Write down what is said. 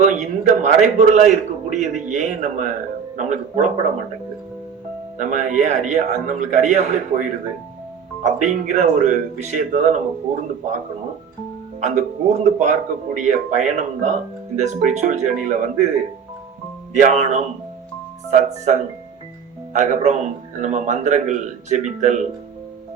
இந்த மறைபொருளா இருக்கக்கூடியது ஏன் நம்மளுக்கு புலப்பட மாட்டேங்குது, நம்ம ஏன் நம்மளுக்கு அறியாமலே போயிருது அப்படிங்கிற ஒரு விஷயத்தை தான் நம்ம கூர்ந்து பார்க்கணும். அந்த கூர்ந்து பார்க்கக்கூடிய பயணம் தான் இந்த ஸ்பிரிச்சுவல் ஜேர்னில வந்து தியானம், சத்சங், அதுக்கப்புறம் நம்ம மந்திரங்கள் ஜெபித்தல்.